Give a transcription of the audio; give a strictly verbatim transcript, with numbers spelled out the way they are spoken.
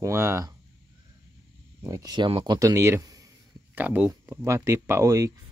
Com a, como é que chama? Contaneira. Acabou. Pode bater pau aí.